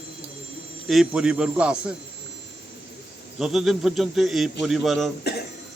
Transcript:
এই পরিবারগুলো আছে, যতদিন পর্যন্ত এই পরিবারের।